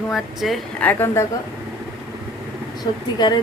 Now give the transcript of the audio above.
ঘুমাচ্ছে এখন দেখো, সত্যিকারের।